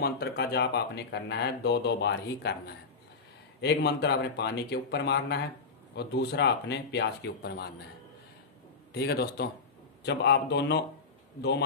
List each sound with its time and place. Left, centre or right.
0.0 s speech: left
8.9 s a man's voice: left